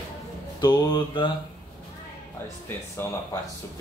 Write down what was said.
Toda a extensão na parte superior.